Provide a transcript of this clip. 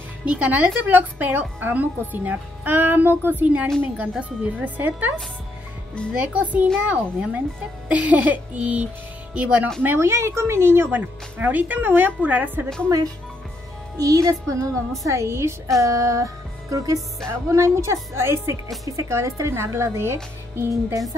Mi canal es de vlogs, pero amo cocinar. Amo cocinar y me encanta subir recetas de cocina, obviamente. Y bueno, me voy a ir con mi niño. Bueno, ahorita me voy a apurar a hacer de comer. Y después nos vamos a ir, creo que es, bueno, hay muchas, es que se acaba de estrenar la de Intensa.